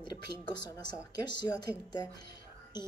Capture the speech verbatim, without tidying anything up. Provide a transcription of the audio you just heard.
Pigg och sådana saker. Så jag tänkte.